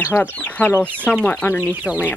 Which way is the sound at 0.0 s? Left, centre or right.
Left.